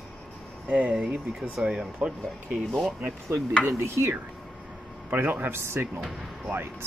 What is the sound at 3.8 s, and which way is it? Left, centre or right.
Speech, right.